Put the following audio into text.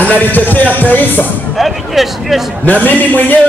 Analitetea taifa na mimi mwenyewe.